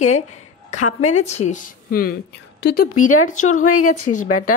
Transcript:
খাপ মেরেছিস? হুম, তুই তো বিরাট চোর হয়ে গেছিস বেটা।